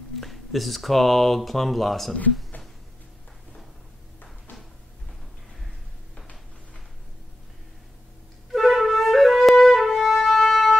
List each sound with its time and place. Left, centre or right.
0.2 s speech: centre
8.5 s flute: centre